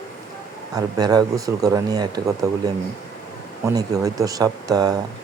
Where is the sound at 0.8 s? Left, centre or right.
Centre.